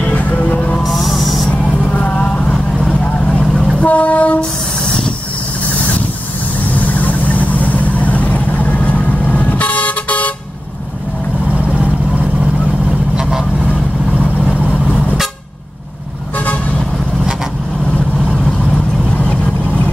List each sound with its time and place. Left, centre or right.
0.0 s music: left
0.8 s music: centre
1.5 s vehicle: left
2.9 s vehicle: left
3.4 s train: centre
3.8 s train: left
6.7 s vehicle: left
13.1 s goose: centre